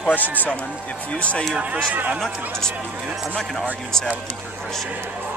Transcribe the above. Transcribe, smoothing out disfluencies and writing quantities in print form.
Question someone, if you say you're a Christian, I'm not going to dispute you. I'm not going to argue and say I don't think you're a Christian.